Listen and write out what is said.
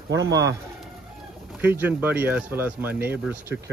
One of my pigeon buddy as well as my neighbors took care.